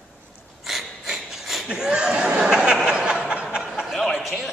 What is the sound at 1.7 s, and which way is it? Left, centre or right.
Chuckle, centre.